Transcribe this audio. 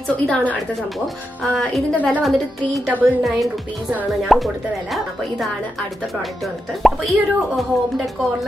So ഇതാണ് അടുത്ത സംഭവം. ഇതിന്റെ വില വന്നിട്ട് 399 റുപ്പീസ് ആണ് ഞാൻ കൊടുത്ത വില. അപ്പോൾ ഇതാണ് അടുത്ത പ്രോഡക്റ്റ് വന്നിട്ട്. അപ്പോൾ ഈ ഒരു ഹോം ഡെക്കോറിൽ